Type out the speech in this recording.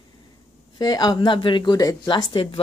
I'm not very good at it blasted.